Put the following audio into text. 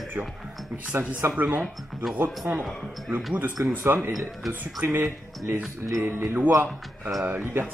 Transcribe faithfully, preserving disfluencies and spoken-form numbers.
Donc il s'agit simplement de reprendre le goût de ce que nous sommes et de supprimer les, les, les lois euh, liberticides.